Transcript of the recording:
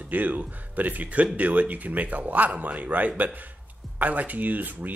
To do, but if you could do it, you can make a lot of money, right? But I like to use